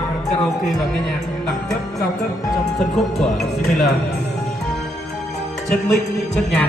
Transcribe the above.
Karaoke và nghe nhạc đẳng cấp cao cấp trong phân khúc của JBL. Chất mic, chất nhạc.